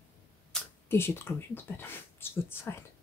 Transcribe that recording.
Gehe ich jetzt, glaube ich, ins Bett. Es wird Zeit.